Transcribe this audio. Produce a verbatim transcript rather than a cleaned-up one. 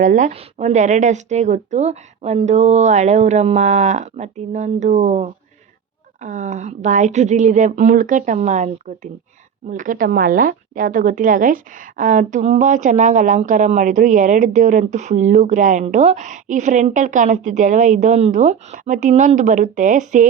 ಒಂದೆರಡಷ್ಟೇ ಗೊತ್ತು. ಒಂದು ಹಳೆ ಊರಮ್ಮ ಮತ್ತು ಇನ್ನೊಂದು ಬಾಯಿ ತುದಿಲಿದೆ, ಮುಳ್ಕಟ್ಟಮ್ಮ ಅಂದ್ಕೋತೀನಿ. ಮುಳ್ಕಟ್ಟಮ್ಮ ಅಲ್ಲ, ಯಾವುದೋ ಗೊತ್ತಿಲ್ಲ ಗೈಸ್. ತುಂಬ ಚೆನ್ನಾಗಿ ಅಲಂಕಾರ ಮಾಡಿದರು. ಎರಡು ದೇವರಂತೂ ಫುಲ್ಲು ಗ್ರ್ಯಾಂಡು. ಈ ಫ್ರಂಟಲ್ಲಿ ಕಾಣಿಸ್ತಿದೆಯಲ್ವ ಇದೊಂದು, ಮತ್ತು ಇನ್ನೊಂದು ಬರುತ್ತೆ ಸೇಮ್.